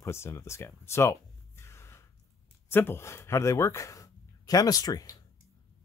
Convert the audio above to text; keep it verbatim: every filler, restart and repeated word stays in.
Puts it into the skin. So simple. How do they work? Chemistry.